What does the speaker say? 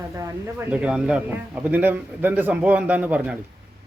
ഇതൊക്കെ നല്ല. അപ്പോൾ ഇതെന്റെ സംഭവം എന്താണെന്ന് പറഞ്ഞാളി.